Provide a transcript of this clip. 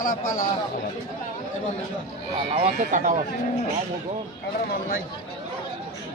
পালাও আছে, কাটাও আছে। কাটার মাল নাই।